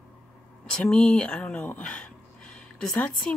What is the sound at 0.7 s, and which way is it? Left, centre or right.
Speech, centre.